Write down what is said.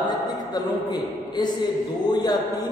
राजनीतिक दलों के ऐसे दो या तीन।